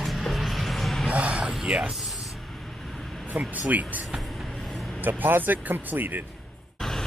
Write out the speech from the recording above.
Yes. Complete. Deposit completed.